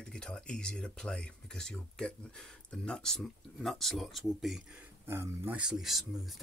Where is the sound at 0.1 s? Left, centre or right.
Centre.